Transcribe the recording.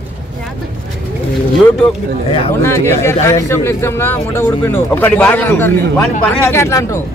YouTube మొన్న KCR constable exam లా ముఠ ఉడిపిండు. ఒకటి బాగా వాని పని అది. అందుకే అట్లా అంటావు.